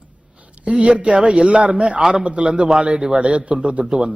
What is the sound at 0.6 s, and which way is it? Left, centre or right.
A man's voice, right.